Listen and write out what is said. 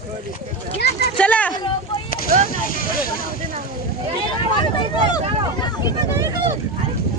चला.